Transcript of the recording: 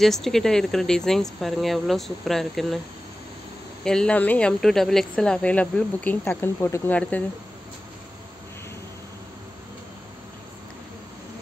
Just கிட்ட இருக்கிற designs பாருங்கள் எவ்வளோ சூப்பராக இருக்குன்னு. எல்லாமே M to XXL available. Booking டக்குன்னு போட்டுக்கோங்க. அடுத்தது.